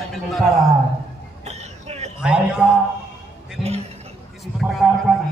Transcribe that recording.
मिलता रहा है। भाई का दिल इस प्रकार का नहीं।